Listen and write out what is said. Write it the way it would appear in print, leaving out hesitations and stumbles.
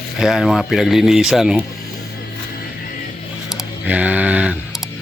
Ayan, mga pinaglinisan, no. Ayan.